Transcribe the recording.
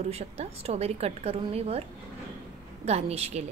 करू शकता. Strawberry cut करून मी वर गार्निश केले.